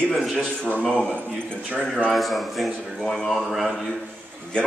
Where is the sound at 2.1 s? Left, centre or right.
Centre.